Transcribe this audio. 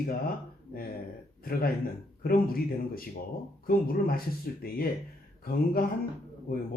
가 들어가 있는 그런 물이 되는 것이고, 그 물을 마셨을 때에 건강한